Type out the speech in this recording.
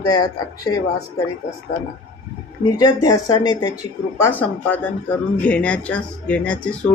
हृदयात अक्षय वास करीत असताना निजध्यासाने त्याची कृपा संपादन करून घेण्याचे सोडून.